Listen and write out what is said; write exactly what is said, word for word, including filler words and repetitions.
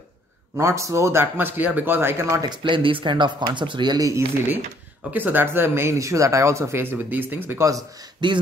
Not so that much clear because I cannot explain these kind of concepts really easily. Okay, so that's the main issue that I also faced with these things, because these